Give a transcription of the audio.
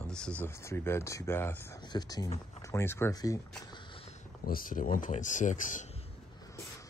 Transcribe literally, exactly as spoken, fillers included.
This is a three bed, two bath, fifteen twenty square feet, listed at one point six.